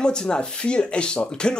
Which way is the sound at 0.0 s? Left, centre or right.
Centre.